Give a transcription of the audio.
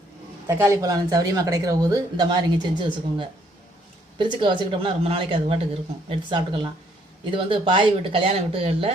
தக்காளி பழம் சௌரியமாக கிடைக்கிற போது இந்த மாதிரி நீங்கள் செஞ்சு வச்சுக்கோங்க. பிரிச்சுக்க வச்சுக்கிட்டோம்னா ரொம்ப நாளைக்கு அது பாட்டுக்கு இருக்கும், எடுத்து சாப்பிட்டுக்கலாம். இது வந்து பாய் வீட்டு கல்யாண வீட்டுகளில்.